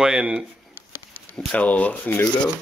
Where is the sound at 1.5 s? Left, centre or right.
Left.